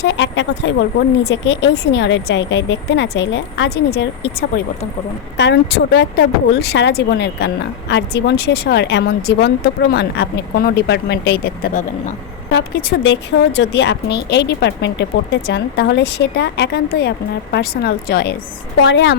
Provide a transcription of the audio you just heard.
একটা কথাই বলবো, নিজেকে এই সিনিয়রের জায়গায় দেখতে না চাইলে আজই নিজের ইচ্ছা পরিবর্তন করুন, কারণ ছোট একটা ভুল সারা জীবনের কান্না, আর জীবন শেষ হওয়ার এমন জীবন্ত প্রমাণ আপনি কোনো ডিপার্টমেন্টেই দেখতে পাবেন না। সব কিছু দেখেও যদি আপনি এই ডিপার্টমেন্টে পড়তে চান, তাহলে সেটা একান্তই আপনার পার্সোনাল চয়েস। পরে।